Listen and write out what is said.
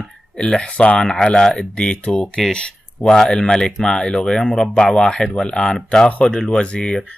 الحصان على ال D 2 كش، والملك ما له غير مربع واحد. والآن بتاخذ الوزير.